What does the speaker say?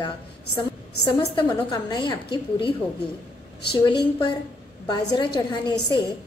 समस्त मनोकामनाएं आपकी पूरी होगी। शिवलिंग पर बाजरा चढ़ाने से।